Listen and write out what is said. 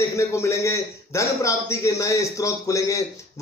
देखने को मिलेंगे, धन प्राप्ति के नए स्रोत खुलेंगे।